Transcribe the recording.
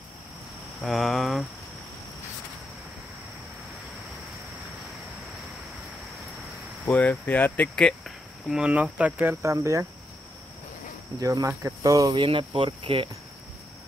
Ah. Pues fíjate que como no está aquel también, yo más que todo vine porque